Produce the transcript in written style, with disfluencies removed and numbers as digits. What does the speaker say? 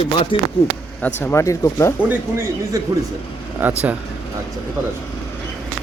মাটির কূপ। আচ্ছা, মাটির কূপ না? উনি নিজে খুঁড়েছেন। আচ্ছা। আচ্ছা, এবার আসুন।